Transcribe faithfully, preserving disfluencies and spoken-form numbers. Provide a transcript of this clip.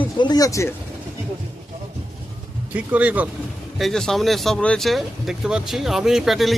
কোন দিকে যাচ্ছে? ঠিক করেই কর। এই যে সামনে সব রয়েছে দেখতে পাচ্ছি আমি। প্যাটেল।